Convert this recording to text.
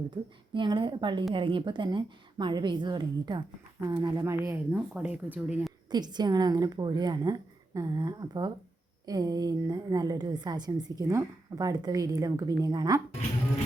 കൊടുത്തു. ഞങ്ങൾ പള്ളിയിൽ ഇറങ്ങിയപ്പോൾ തന്നെ മഴ പെയ്തു തുടങ്ങി കേട്ടോ. നല്ല മഴയായിരുന്നു. കുടയൊക്കെ ചൂടി ഞാൻ തിരിച്ച് ഞങ്ങൾ അങ്ങനെ പോരുകയാണ്. അപ്പോൾ ഇന്ന് നല്ലൊരു ദിവസം ആശംസിക്കുന്നു. അപ്പോൾ അടുത്ത വീഡിയോയിൽ നമുക്ക് പിന്നെയും കാണാം.